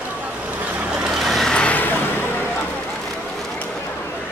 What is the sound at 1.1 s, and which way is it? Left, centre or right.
Vehicle, centre.